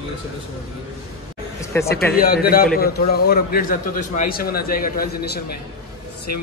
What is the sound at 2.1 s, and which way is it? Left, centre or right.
A man's voice, left.